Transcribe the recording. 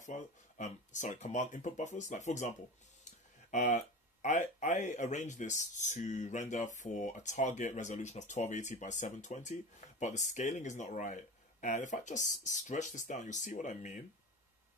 Command input buffers. Like, for example, I arranged this to render for a target resolution of 1280 by 720, but the scaling is not right. And if I just stretch this down, you'll see what I mean.